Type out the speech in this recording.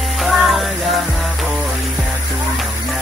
Parang ako'y natunaw na.